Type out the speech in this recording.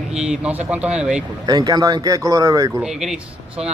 Y no sé cuántos en el vehículo. ¿En qué andaba? ¿En qué color era el vehículo? Gris. Son.